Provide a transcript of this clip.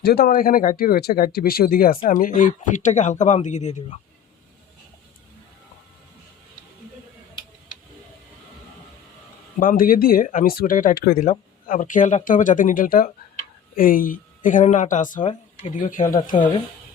যেহেতু আমার এখানে গাইডটি রয়েছে, গাইডটি বেশি ওদিকে আছে, আমি এই ফিটটাকে হালকা বাম দিকে দিয়ে দিব। বাম দিকে দিয়ে আমি স্ক্রুটাকে টাইট করে দিলাম। আবার খেয়াল রাখতে হবে যাতে নিডলটা এই এখানে না টাচ হয়, এদিকেও খেয়াল রাখতে হবে।